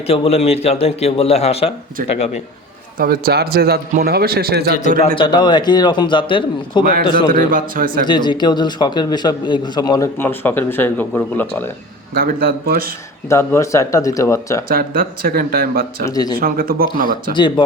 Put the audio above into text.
কেউ বলে মিরকার দেন, কেউ বলে হাসা, একটা গাভী। তবে যার যে জাত মনে হবে সে সেই জাত ধরে নিতে। বাচ্চাটাও একই রকম জাতের, খুব একটা সুন্দর বাচ্চা হয়েছে। জি জি, কেউ যদি শখের বিষয়, এই সব অনেক মানুষ শখের বিষয় এই গরুগুলো পালে। গাভীর দাঁত বয়স? দাঁত বয়স 4টা, দ্বিতীয় বাচ্চা। 4 দাঁত, সেকেন্ড টাইম বাচ্চা। জি জি। সঙ্গে তো বকনা বাচ্চা। জি।